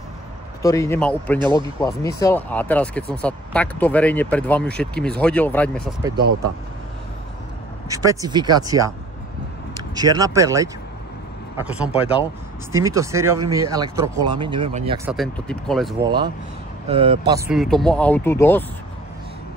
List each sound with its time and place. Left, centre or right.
0.6 s speech: centre
7.9 s speech: centre
15.0 s speech: centre
16.8 s speech: centre
17.3 s speech: centre